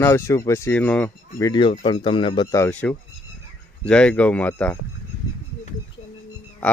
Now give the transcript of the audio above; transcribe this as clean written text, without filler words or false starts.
બનાવશું, પછી એનો વિડીયો પણ તમને બતાવશું. જય ગૌ માતા.